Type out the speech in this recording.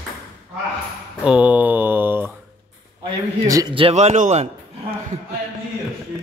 Oo. I am here. Ceval olan. I am here.